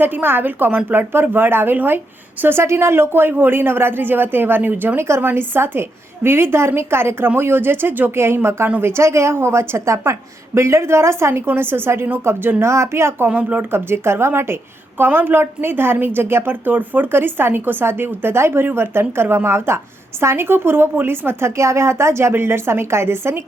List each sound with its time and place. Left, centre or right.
0.0 s a woman's voice: right
4.9 s a woman's voice: right
5.2 s a woman's voice: right
12.6 s a woman's voice: right
13.2 s speech: right
13.7 s a woman's voice: right